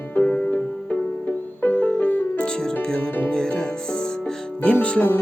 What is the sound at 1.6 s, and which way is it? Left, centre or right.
Music, left.